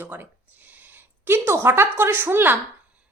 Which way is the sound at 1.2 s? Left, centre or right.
Right.